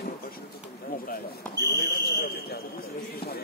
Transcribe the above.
І вони.